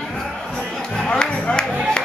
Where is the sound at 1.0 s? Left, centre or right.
Centre.